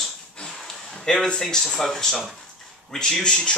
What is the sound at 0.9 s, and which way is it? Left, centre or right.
Speech, centre.